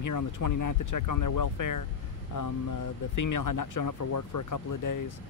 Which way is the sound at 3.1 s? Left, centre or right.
Left.